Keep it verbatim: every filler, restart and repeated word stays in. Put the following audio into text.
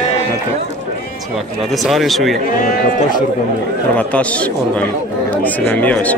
هادو تبارك الله، هادو صغارين شوية. أربعطاش أربعمية. أربعطاش أربعمية، سبعمية وعشرين.